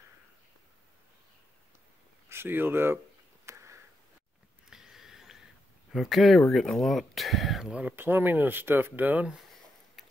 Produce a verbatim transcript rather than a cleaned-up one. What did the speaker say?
Sealed up. Okay, we're getting a lot, a lot of plumbing and stuff done.